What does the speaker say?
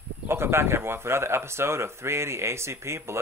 Welcome back, everyone, for another episode of 380 ACP.